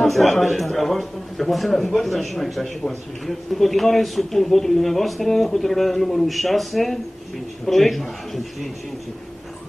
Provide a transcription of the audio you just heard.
Învățăm și noi ca și consilieri. În continuare, supun votului dumneavoastră hotărârea numărul 6, proiect. 5, 5, 5.